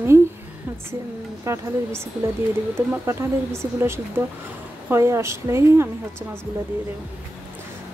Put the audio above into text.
আমি হচ্ছে কাঁঠালের বিচিগুলো দিয়ে দেবো। তো কাঁঠালের বিচিগুলো সিদ্ধ হয়ে আসলেই আমি হচ্ছে মাছগুলো দিয়ে দেবো।